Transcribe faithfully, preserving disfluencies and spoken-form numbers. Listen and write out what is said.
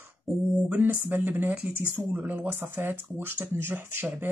وبالنسبة للبنات اللي تيسولوا على الوصفات واش تتنجح في شعبان.